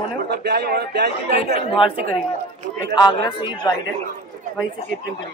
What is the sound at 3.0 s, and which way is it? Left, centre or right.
Speech, centre.